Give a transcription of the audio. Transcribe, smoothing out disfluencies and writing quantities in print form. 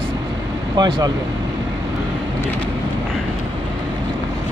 5 साल के।